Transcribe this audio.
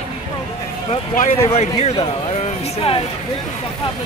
But why are they right here, though? I don't understand. Because this is a public.